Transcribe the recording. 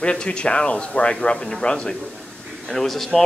We have two channels where I grew up in New Brunswick, and it was a small